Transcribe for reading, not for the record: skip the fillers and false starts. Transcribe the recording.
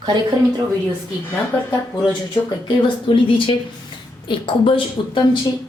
ખરેખર મિત્રો, video skip ન કરતા પૂરો જોજો. કઈ કઈ વસ્તુ લીધી છે એ ખૂબ જ ઉત્તમ છે.